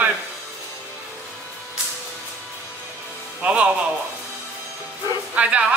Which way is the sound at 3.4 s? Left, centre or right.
Centre.